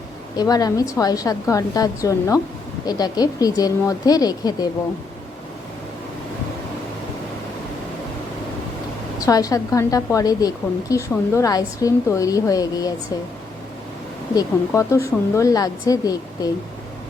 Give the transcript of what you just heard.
এবার আমি 6-7 ঘন্টার জন্য এটাকে ফ্রিজের মধ্যে রেখে দেব। 6-7 ঘন্টা পরে দেখুন কি সুন্দর আইসক্রিম তৈরি হয়ে গিয়েছে। দেখুন কত সুন্দর লাগছে দেখতে।